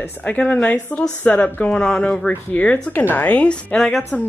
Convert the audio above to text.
I got a nice little setup going on over here. It's looking nice. And I got some